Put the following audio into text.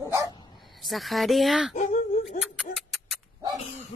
Zacharia.